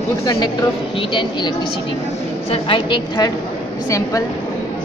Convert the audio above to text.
Good conductor of heat and electricity. Sir, I take third sample.